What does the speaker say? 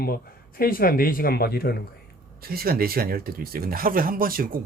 뭐 3시간, 4시간 막 이러는 거예요. 3시간, 4시간 이럴 때도 있어요. 근데 하루에 한 번씩은 꼭.